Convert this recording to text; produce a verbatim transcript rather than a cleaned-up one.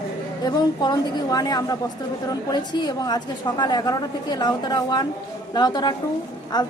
এবং করণদিঘি ওয়ানে আমরা বস্ত্র বিতরণ করেছি এবং আজকে সকাল এগারোটা থেকে লাউতরা ওয়ান, লাউতরা টু, আল।